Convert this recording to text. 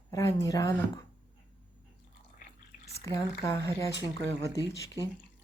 Ранній ранок, склянка гаряченької водички.